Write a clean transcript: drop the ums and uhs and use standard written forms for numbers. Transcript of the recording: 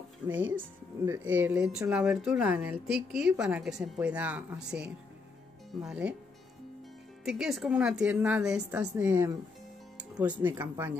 ¿Veis? Le he hecho la abertura en el tiki para que se pueda así, ¿vale? Tiki es como una tienda de estas de, pues, de campaña.